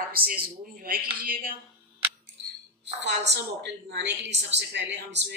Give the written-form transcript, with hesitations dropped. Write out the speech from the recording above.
आप इसे ज़रूर इंजॉय कीजिएगा। फालसा मॉकटेल बनाने के लिए सबसे पहले हम इसमें